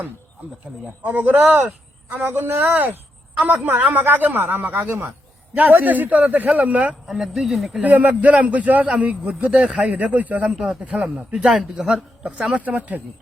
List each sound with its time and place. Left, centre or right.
0.7 s speech: centre
1.0 s a man's voice: right
7.1 s speech: centre
7.8 s a man's voice: right
12.5 s a man's voice: right